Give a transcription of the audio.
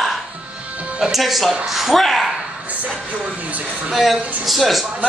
That tastes like crap! Set your music free. Man, it says.